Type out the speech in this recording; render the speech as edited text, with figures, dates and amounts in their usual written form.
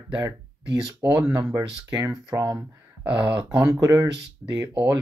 That these all numbers came from conquerors. They all